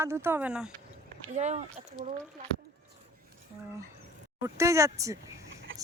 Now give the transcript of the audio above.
ধুতে হবে না। ঘুরতেই যাচ্ছি।